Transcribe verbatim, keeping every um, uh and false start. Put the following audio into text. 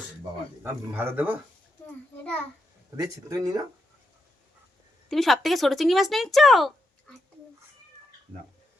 বাবা। আমি ভাজা দেবো? এটা দিচ্ছি, তুমি নিয়ে নাও। তুমি সব থেকে ছোট চিংড়ি মাছ নিচ্ছ? না।